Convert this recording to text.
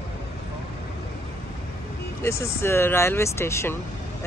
This is the railway station.